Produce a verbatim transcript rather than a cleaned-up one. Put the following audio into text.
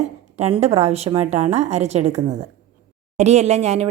രണ്ട് പ്രാവശ്യമായിട്ടാണ് അരച്ചെടുക്കുന്നത്. അരിയെല്ലാം ഞാനിവിടെ.